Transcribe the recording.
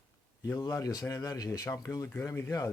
Yıllarca, senelerce şampiyonluk göremediği halde.